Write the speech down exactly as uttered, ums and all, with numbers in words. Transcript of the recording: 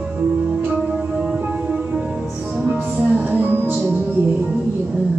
Xót xa anh chẳng dễ dàng.